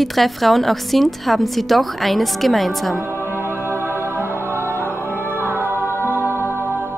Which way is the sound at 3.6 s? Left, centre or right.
Right.